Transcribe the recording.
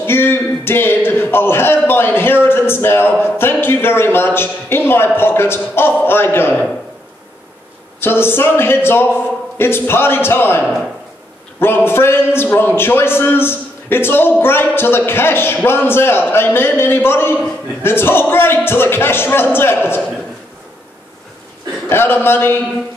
You dead. I'll have my inheritance now. Thank you very much. In my pocket, off I go. So the son heads off. It's party time. Wrong friends, wrong choices. It's all great till the cash runs out. Amen, anybody? It's all great till the cash runs out. Out of money.